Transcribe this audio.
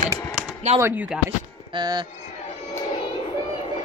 Now on you guys.